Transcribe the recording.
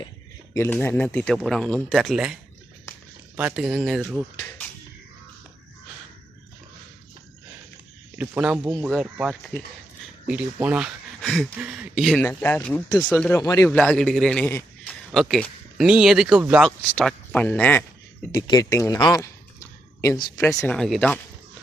எழுந்தால் என்ன திட்ட போகிறாங்கன்னு தெரில. பார்த்துக்கோங்க ரூட். இப்படி போனால் பூம்புகார் பார்க்கு, இப்படி போனால் என்னக்கா ரூட்டு சொல்கிற மாதிரி விளாக் எடுக்கிறேனே. ஓகே, நீ எதுக்கு விளாக் ஸ்டார்ட் பண்ண இப்படி கேட்டிங்கன்னா இன்ஸ்பிரேஷன் ஆகி தான்.